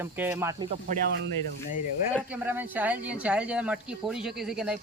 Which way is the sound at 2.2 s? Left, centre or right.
Centre.